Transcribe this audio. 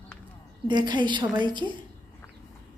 দেখাই সবাইকে।